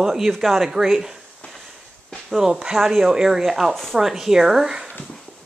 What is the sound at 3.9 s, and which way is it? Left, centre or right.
Speech, centre.